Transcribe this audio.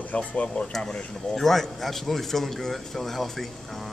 Health level or a combination of all? You're right, absolutely. Feeling good, feeling healthy.